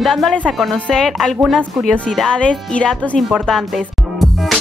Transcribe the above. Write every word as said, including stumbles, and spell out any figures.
Dándoles a conocer algunas curiosidades y datos importantes.